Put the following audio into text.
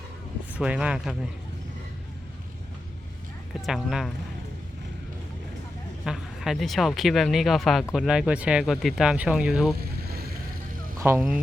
สวยมากครับนี่ กระจังหน้า อ่ะใครที่ชอบคลิปแบบนี้ก็ฝากกดไลค์กดแชร์กดติดตามช่อง YouTube ของ